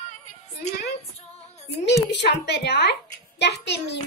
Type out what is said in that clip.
Min blir kjemperar. Dette er min.